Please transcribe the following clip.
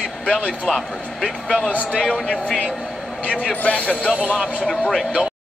Belly floppers. Big fellas, stay on your feet. Give your back a double option to break. Don't.